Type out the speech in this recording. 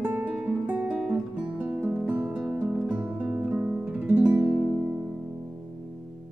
(no speech)